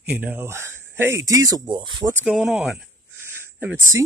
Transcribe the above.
You know, hey, Diesel Wolf, what's going on? Haven't seen